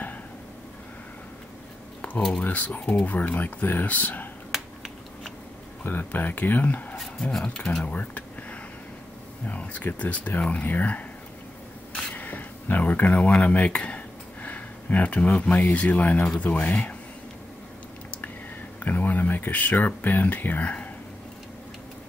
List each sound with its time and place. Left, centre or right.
2.4 s speech: left
4.5 s finger snapping: centre
5.9 s speech: left
7.0 s speech: centre
7.8 s a sound: left
9.5 s speech: left
11.9 s a sound: centre
12.2 s a sound: left
15.7 s speech: left
18.8 s speech: left